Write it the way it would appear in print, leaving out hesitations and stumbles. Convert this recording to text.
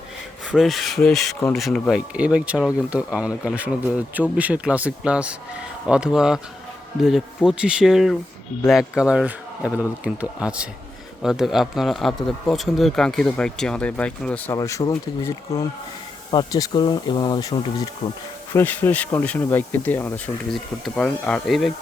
Fresh fresh কন্ডিশনের bike. এই bike ছাড়াও কিন্তু আমাদের কালেকশনে 2024-এর ক্লাসিক প্লাস অথবা 2025-এর black colour available কিন্তু আছে। অর্থাৎ আপনারা আপনাদের পছন্দের কাঙ্ক্ষিত বাইকটি আমাদের বাইক সাভার শোরুম থেকে ভিজিট করুন, পারচেস করুন এবং আমাদের শোরুমটি ভিজিট করুন। ফ্রেশ ফ্রেশ কন্ডিশনের বাইক পেতে আমাদের শোরুমটি ভিজিট করতে পারেন। আর এই বাইকটি।